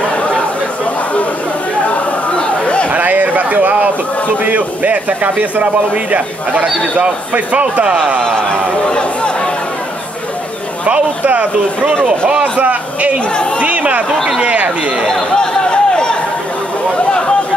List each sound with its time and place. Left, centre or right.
1.9 s a sound: left
2.9 s a sound: right
4.5 s speech: right
7.0 s speech: right
8.8 s speech: left
12.0 s speech: right
12.5 s a man's voice: right
13.6 s chatter: right
14.4 s speech: right
15.3 s a sound: left